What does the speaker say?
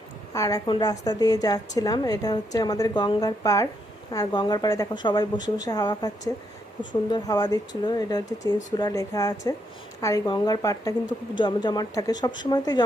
আর এখন রাস্তা দিয়ে যাচ্ছিলাম, এটা হচ্ছে আমাদের গঙ্গার পাড়। আর গঙ্গার পাড়ে দেখো সবাই বসে বসে হাওয়া খাচ্ছে, খুব সুন্দর হাওয়া দিচ্ছিলো। এটা হচ্ছে চিনসুরা লেখা আছে। আর এই গঙ্গার পাড়টা কিন্তু খুব জমজমাট থাকে সব সময়।